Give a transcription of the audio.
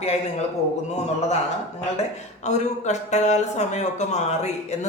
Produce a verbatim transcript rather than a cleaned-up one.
ഹാപ്പിയായി നിങ്ങൾ പോകുന്നു എന്നുള്ളതാണ്. നിങ്ങളുടെ ആ ഒരു കഷ്ടകാല സമയമൊക്കെ മാറി എന്ന്.